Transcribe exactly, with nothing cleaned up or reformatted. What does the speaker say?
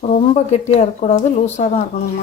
ரொம்ப கெட்டியாக இருக்கக்கூடாது, லூஸாக தான் இருக்கணும்.